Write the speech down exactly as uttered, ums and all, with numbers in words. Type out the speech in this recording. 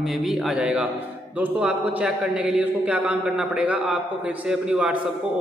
में भी आ जाएगा। दोस्तों आपको चेक करने के लिए उसको क्या काम करना पड़ेगा, आपको फिर से अपनी व्हाट्सएप को।